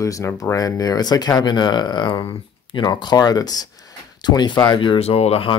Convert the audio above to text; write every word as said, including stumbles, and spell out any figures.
Losing a brand new. It's like having a, um, you know, a car that's twenty-five years old, a Honda.